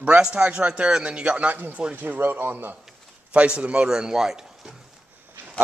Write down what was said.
Brass tags right there, and then you got 1942 wrote on the face of the motor in white.